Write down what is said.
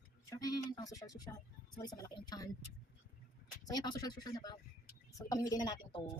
Charan, pang social-social. Sorry sa malaki ang tiyan. So, ayan, pang social-social na bag. So, ipamimigay na natin to.